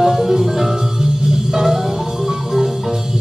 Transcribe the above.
(no speech)